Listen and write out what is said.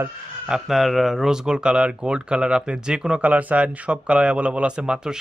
আপনার rose gold colour, gold colour, আপনি যে কোনো কালার চান সব কালার অ্যাভেলেবল আছে মাত্র।